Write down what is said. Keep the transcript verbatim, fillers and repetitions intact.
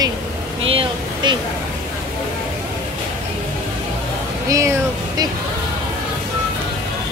Milk tea. Milk tea.